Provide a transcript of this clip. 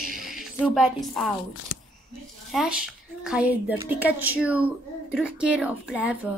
Zubat is out. Ash, ga je de Pikachu terugkeren of blijven?